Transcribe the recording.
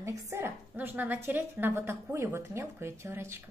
Сыра нужно натереть на вот такую вот мелкую терочку.